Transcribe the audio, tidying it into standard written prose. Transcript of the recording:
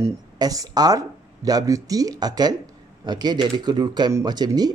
SR, WT akan, okey, dia ada kedudukan macam ini.